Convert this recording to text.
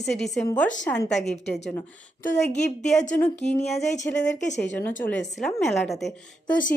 December Santa গিফটের জন্য। তো তাই গিফট দেওয়ার জন্য কী নেওয়া যায় ছেলেদেরকে, সেই জন্য চলে এসেছিলাম মেলাটাতে। তো।